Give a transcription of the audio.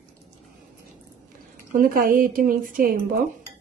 ഒന്ന് കൈയേറ്റ് മിക്സ് ചെയ്യുമ്പോൾ.